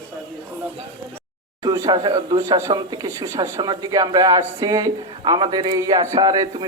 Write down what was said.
দুঃশাসন থেকে সুশাসনের দিকে আমরা আসছি। আমাদের এই আশারে তুমি।